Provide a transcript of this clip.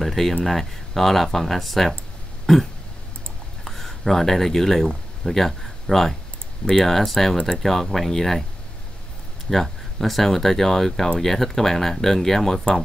Đề thi hôm nay đó là phần Excel. Rồi đây là dữ liệu, được chưa? Rồi bây giờ Excel người ta cho các bạn gì đây? Rồi Excel người ta cho yêu cầu giải thích các bạn nè, đơn giá mỗi phòng.